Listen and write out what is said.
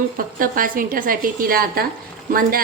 फक्त 5 मिनिटासाठी तिला आता मंद.